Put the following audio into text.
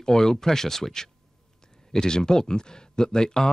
Oil pressure switch. It is important that they are